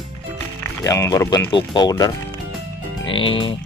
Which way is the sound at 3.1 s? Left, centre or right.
Centre.